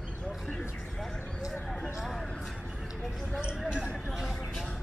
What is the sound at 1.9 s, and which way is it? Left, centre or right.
Speech, centre.